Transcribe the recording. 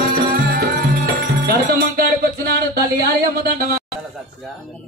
గడకమ్మ కాడికి వచ్చినాడు తల్లి ఆలయమ్మ దండమా.